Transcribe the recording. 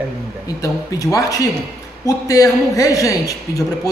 É linda. Então, pediu o artigo. O termo regente pediu a preposição.